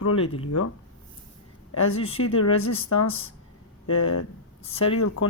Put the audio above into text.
Ediliyor. As you see, the resistance serial.